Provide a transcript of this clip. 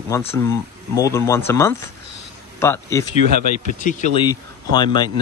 Once and more than once a month. But if you have a particularly high maintenance